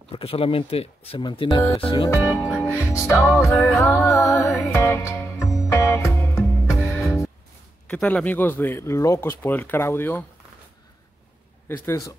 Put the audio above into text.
Porque solamente se mantiene a presión. ¿Qué tal, amigos de Locos por el Car Audio? Este es